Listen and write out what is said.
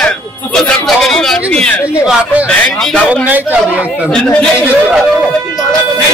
वो सबसे गरीब आदमी है। बात है, नहीं चल रही है इस समय।